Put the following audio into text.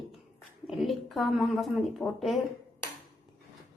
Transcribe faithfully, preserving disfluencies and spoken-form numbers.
நெல்லிக்காய் மாங்காய் சம்மந்தி போட்டு.